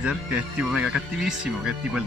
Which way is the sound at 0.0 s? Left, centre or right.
Centre.